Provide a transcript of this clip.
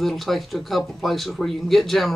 It'll take you to a couple places where you can get Jamma